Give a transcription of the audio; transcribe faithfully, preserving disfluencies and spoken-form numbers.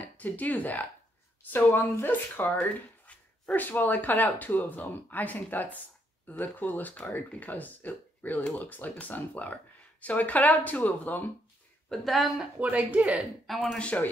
To do that. So on this card, first of all, I cut out two of them. I think that's the coolest card because it really looks like a sunflower. So I cut out two of them, but then what I did, I want to show you.